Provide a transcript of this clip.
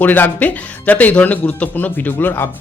করে রাখবে, যাতে এই ধরনের গুরুত্বপূর্ণ ভিডিওগুলোর আপডেট।